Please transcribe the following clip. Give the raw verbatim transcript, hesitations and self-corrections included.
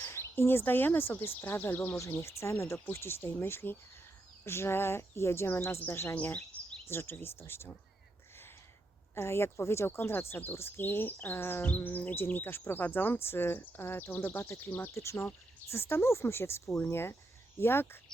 I nie zdajemy sobie sprawy, albo może nie chcemy dopuścić tej myśli, że jedziemy na zderzenie z rzeczywistością. Jak powiedział Konrad Sadurski, dziennikarz prowadzący tą debatę klimatyczną, zastanówmy się wspólnie, jak